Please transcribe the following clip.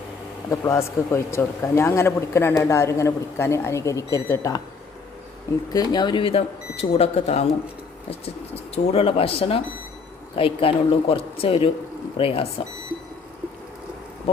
അത് ഫ്ലാസ്ക് ഒഴിച്ച് കൊടുക്കുക. ഞാൻ അങ്ങനെ പിടിക്കണുണ്ട്, ആരും ഇങ്ങനെ പിടിക്കാൻ അനുകരിക്കരുത് കേട്ടോ. ഞാൻ ഒരുവിധം ചൂടൊക്കെ താങ്ങും. പക്ഷെ ചൂടുള്ള ഭക്ഷണം കഴിക്കാനുള്ളൂ കുറച്ചൊരു പ്രയാസം. അപ്പോൾ.